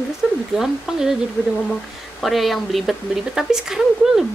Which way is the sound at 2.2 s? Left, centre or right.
Centre.